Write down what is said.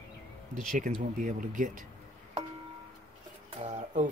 The chickens won't be able to get over.